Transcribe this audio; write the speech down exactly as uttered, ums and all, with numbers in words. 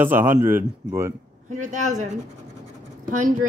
That's a hundred, but... Hundred thousand. Hundred.